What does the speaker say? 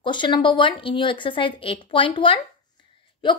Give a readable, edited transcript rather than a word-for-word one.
Question number 1 in your exercise 8.1. Your